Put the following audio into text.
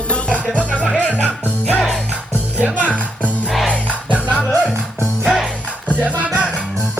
เสียงพร้อมกันว่าเฮ้ดังเฮ้เสียงมา ดังๆเลยเฮ้เสียงมาแม่